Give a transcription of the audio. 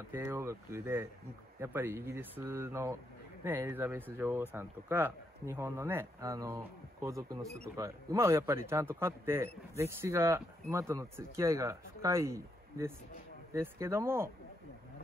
帝王学でやっぱりイギリスの、ね、エリザベス女王さんとか日本のね、皇族の人とか馬をやっぱりちゃんと飼って、歴史が馬との付き合いが深いですけども。